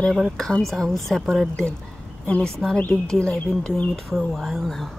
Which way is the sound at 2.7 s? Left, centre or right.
Centre.